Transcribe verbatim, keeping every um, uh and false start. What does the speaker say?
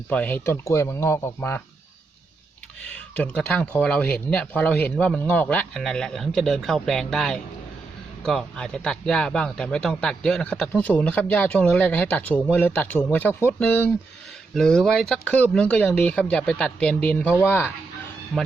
ปล่อยให้ต้นกล้วยมันงอกออกมา จนกระทั่งพอเราเห็นเนี่ยพอเราเห็นว่ามันงอกแล้วอันนั้นแหละถึงจะเดินเข้าแปลงได้ ก็อาจจะตัดหญ้าบ้างแต่ไม่ต้องตัดเยอะนะครับตัดสูงๆนะครับหญ้าช่วงแรกๆให้ตัดสูงไว้เลยตัดสูงไว้สักฟุตนึง หรือไว้สักคืบนึงก็ยังดีครับอย่าไปตัดเตียนดินเพราะว่า มัน